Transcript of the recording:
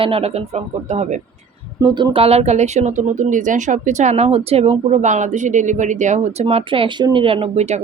Order confirm করতে হবে। নতুন কালার কালেকশন, নতুন নতুন ডিজাইন সব কিছু আনা হচ্ছে এবং পুরো বাংলাদেশে ডেলিভারি দেওয়া হচ্ছে মাত্র 199 টাকা।